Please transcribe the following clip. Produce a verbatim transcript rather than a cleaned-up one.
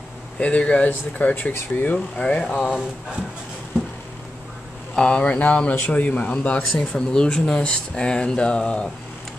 Hey there guys, the Card Tricks for you. Alright, um, uh, right now I'm going to show you my unboxing from Ellusionist, and uh,